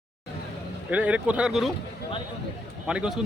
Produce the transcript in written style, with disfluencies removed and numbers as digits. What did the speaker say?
এটা কোথাকার গরু? মানিকগঞ্জ। কোন?